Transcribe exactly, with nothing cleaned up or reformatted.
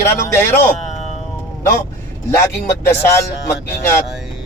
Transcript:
Veteranong biyahero. No? Laging magdasal, mag-ingat.